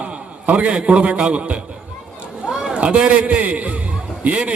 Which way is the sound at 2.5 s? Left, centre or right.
Centre.